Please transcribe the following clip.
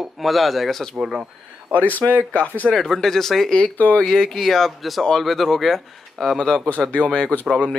मज़ा आ जाएगा, सच बोल रहा हूँ। और इसमें काफ़ी सारे एडवांटेजेस है। एक तो ये कि आप जैसे ऑल वेदर हो गया, मतलब आपको सर्दियों में कुछ प्रॉब्लम नहीं।